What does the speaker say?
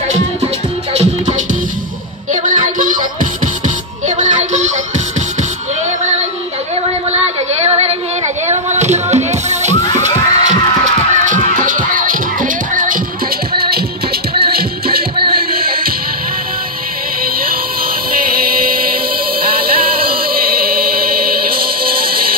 Llevo la vainita, llevo la vainita, llevo la vainita, llevo remolacha, llevo berenjena, llevo molondrón, llevo la vainita, llevo la vainita, llevo la vainita, llevo la vainita, llevo la vainita, llevo la vainita.